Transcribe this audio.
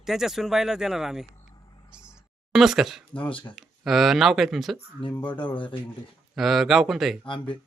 त्यांच्या सुनबाईलाच देणार आम्ही. नमस्कार. नमस्कार. नाव काय तुमचं? निंबा डावळा रेंगडे. गाव कोणतं आहे? आंबे.